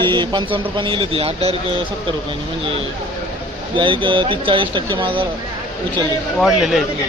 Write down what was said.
55 रुपयांनी गेली होती, आज डायरेक्ट 70 रुपयांनी, म्हणजे डायरेक्ट 30-40% माझा उचलले. वाढलेले आहेत.